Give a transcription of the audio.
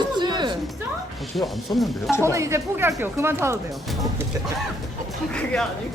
진짜? 제가 안 썼는데요? 저는 이제 포기할게요. 그만 찾아도 돼요. 그게 아니고.